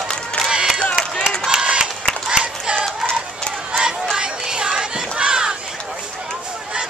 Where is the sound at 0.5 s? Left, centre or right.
Centre.